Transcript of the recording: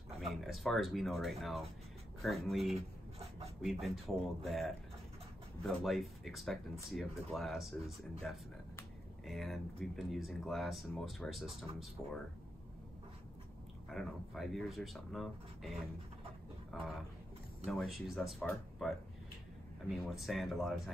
I mean, as far as we know right now, currently we've been told that the life expectancy of the glass is indefinite, and we've been using glass in most of our systems for, I don't know, 5 years or something now, and no issues thus far. But I mean, with sand, a lot of times